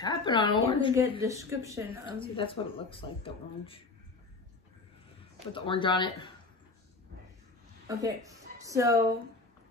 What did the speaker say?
Tapping on orange. You can get description of. See, that's what it looks like, the orange. With the orange on it. Okay, so.